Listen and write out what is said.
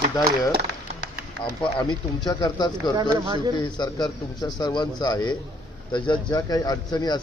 विधायक आम्ही तुमच्याकरताच करतोय. शेवटी हे सरकार तुमच्या सर्वांचं आहे. त्याच्यात ज्या काही अडचणी.